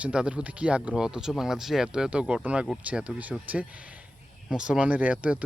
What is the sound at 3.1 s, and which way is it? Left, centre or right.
Speech, right.